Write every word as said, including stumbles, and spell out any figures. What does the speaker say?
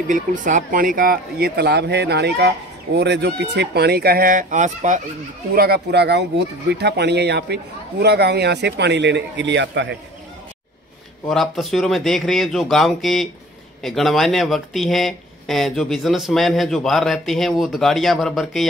बिल्कुल साफ पानी का ये तालाब है नहाने का, और जो पीछे पानी का है आसपास पूरा का पूरा गांव बहुत मीठा पानी है। यहाँ पे पूरा गांव यहाँ से पानी लेने के लिए आता है। और आप तस्वीरों में देख रहे हैं जो गांव के गणमान्य व्यक्ति हैं, जो बिजनेसमैन हैं, जो बाहर रहते हैं, वो गाड़ियां भर भर के।